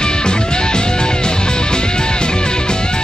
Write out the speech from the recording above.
(no speech)